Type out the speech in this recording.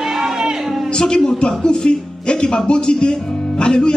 Soki moto akufi eke baboti te, alleluya.